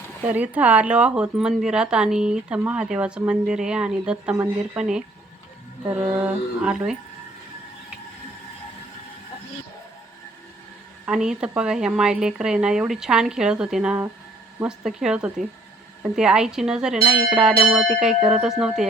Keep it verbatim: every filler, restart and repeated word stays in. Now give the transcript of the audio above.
तर इथं आलो आहोत मंदिरात आणि इथं महादेवाचं मंदिर आहे आणि दत्त मंदिर पण आहे. तर आलोय. आणि इथं बघा, ह्या माय लेकरं आहे ना, एवढी छान खेळत होती ना, मस्त खेळत होती. पण ते आईची नजर आहे ना इकडं आल्यामुळं ते काही करतच नव्हते.